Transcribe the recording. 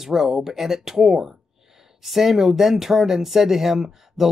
robe, and it tore. Samuel then turned and said to him, "The